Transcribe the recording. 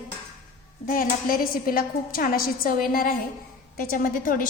दह्याने आपल्या रेसिपीला खूप छान अशी चव येणार आहे. त्याच्यामध्ये थोडी.